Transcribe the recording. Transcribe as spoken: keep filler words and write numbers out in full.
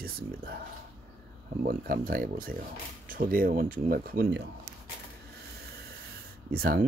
있습니다. 한번 감상해 보세요. 초대형은 정말 크군요. 이상.